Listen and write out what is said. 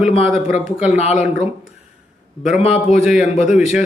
மாத பிறப்புகள் நாளன்றும் பிரம்மா பூஜை என்பது.